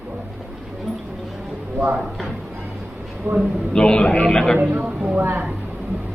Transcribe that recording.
ลงไหลแล้วก็ ครัว